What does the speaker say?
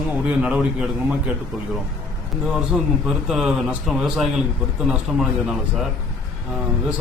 உரிய நடவடிக்கை எடுக்கணுமா கேட்டுக்கொள்கிறோம். இந்த வருஷம் பெருத்த நஷ்டம், விவசாயிகளுக்கு பெருத்த நஷ்டம் அடைஞ்சதுனால சார்.